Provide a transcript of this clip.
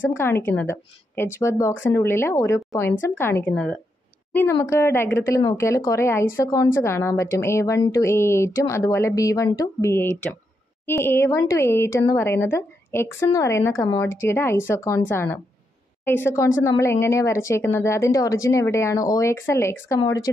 കാണിക്കുന്നത്. എഡ്ജ്വർത്ത് ബോക്സിന്റെ ഉള്ളിൽ ഓരോ പോയിന്റ്സും കാണിക്കുന്നത്. ഇനി നമുക്ക് ഡയഗ്രത്തിൽ നോക്കിയാൽ കുറേ ഐസോകോൺസ് കാണാൻ പറ്റും. A1 to A8 അതുപോലെ B1 to B8. ഈ A1 to A8 എന്ന് പറയുന്നത് എക്സ് എന്ന് പറയുന്ന കമോഡിറ്റിയുടെ ഐസോകോൺസ് ആണ്. ഐസോകോൺസ് നമ്മൾ എങ്ങനെയാണ് വരച്ചേക്കുന്നത്? അതിന്റെ ഒറിജിൻ എവിടെയാണ്? OX അല്ലേ? X commodity.